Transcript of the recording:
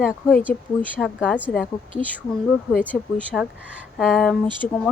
দেখো এই যে পুঁই শাক গাছ, দেখো কি সুন্দর হয়েছে পুঁই শাক, মিষ্টি কুমড়।